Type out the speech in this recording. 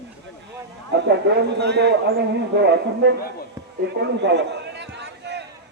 आता दोन चेंडू आणि 20 धावा, शिल्लक 19 धावा.